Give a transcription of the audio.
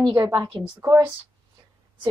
You go back into the chorus. So